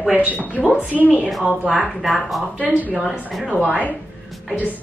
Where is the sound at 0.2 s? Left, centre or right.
Right.